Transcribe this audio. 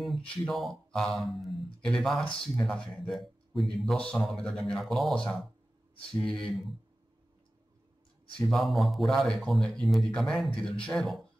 Comincino a elevarsi nella fede, quindi indossano la medaglia miracolosa, si vanno a curare con i medicamenti del cielo.